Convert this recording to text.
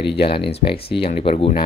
Di jalan inspeksi yang dipergunakan.